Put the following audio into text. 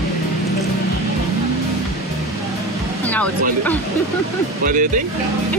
Now it's What do you think?